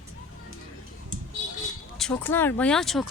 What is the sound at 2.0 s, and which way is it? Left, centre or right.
Speech, centre.